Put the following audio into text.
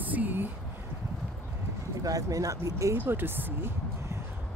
See, you guys may not be able to see.